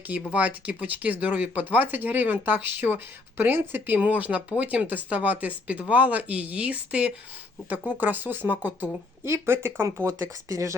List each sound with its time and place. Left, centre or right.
0.3 s speech: centre; by 10.8 s right